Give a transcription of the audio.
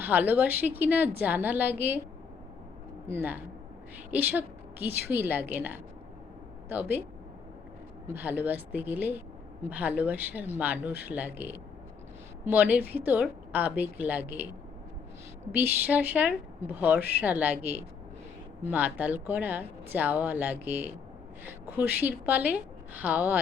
ভালোবাসে কিনা জানা লাগে? না, এসব কিছুই লাগে না। তবে ভালোবাসতে গেলে ভালোবাসার মানুষ লাগে, মনের ভিতর আবেগ লাগে, বিশ্বাস আর ভরসা লাগে, মাতাল করা চাওয়া লাগে, খুশির পালে হাওয়া।